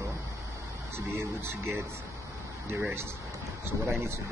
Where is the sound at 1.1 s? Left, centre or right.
Right.